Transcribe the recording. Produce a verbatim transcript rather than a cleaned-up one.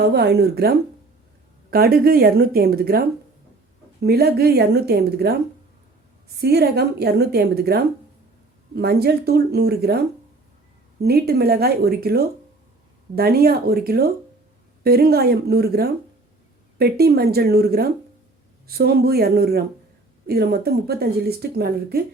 மாவு ஐநூறு கிராம், கடுகு இரநூத்தி ஐம்பது கிராம், மிளகு இரநூத்தி ஐம்பது கிராம், சீரகம் இரநூத்தி ஐம்பது கிராம், மஞ்சள் தூள் நூறு கிராம், நீட்டு மிளகாய் ஒரு கிலோ, தனியா ஒரு கிலோ, பெருங்காயம் நூறு கிராம், பெட்டி மஞ்சள் நூறு கிராம், சோம்பு இரநூறு கிராம். இதில் மொத்தம் முப்பத்தஞ்சு லிஸ்ட்டுக்கு மேலே இருக்குது.